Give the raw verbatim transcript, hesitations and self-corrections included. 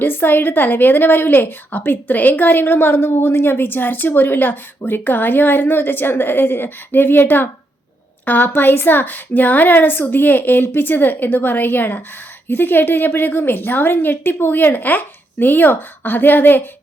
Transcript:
Side തലവേദന വരൂലേ? അപ്പം ഇത്രയും കാര്യങ്ങൾ മറന്നു പോകുമെന്ന് ഞാൻ വിചാരിച്ചു പോലുമില്ല. ഒരു കാര്യമായിരുന്നു രവിയേട്ടാ, ആ പൈസ ഞാനാണ് സുധിയെ ഏൽപ്പിച്ചത് എന്ന് പറയുകയാണ്. ഇത് കേട്ട് കഴിഞ്ഞപ്പോഴേക്കും എല്ലാവരും ഞെട്ടിപ്പോവുകയാണ്. ഏ, നീയോ? അതെ അതെ.